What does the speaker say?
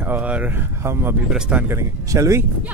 और हम अभी प्रस्थान करेंगे। Shall we?